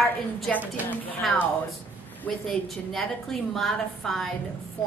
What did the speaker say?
Injecting cows with a genetically modified form.